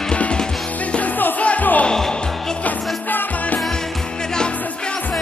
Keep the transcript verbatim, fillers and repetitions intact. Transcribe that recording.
Když se to zvednu, do se vzpomene, nedám se zběsit.